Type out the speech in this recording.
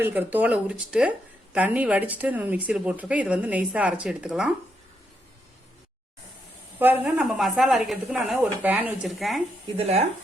இருக்கிற தோலை உரிச்சிட்டு தண்ணி வடிச்சிட்டு நம்ம மிக்சியில் போட்டிருக்கோம். இது வந்து நெய்ஸாக அரைச்சி எடுத்துக்கலாம். பாருங்க, நம்ம மசாலா அரைக்கிறதுக்கு நான் ஒரு பேன் வச்சுருக்கேன். இதில்